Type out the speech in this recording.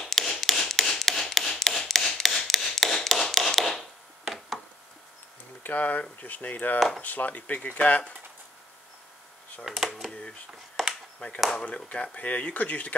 Here we go. We just need a slightly bigger gap, so we'll make another little gap here. You could use the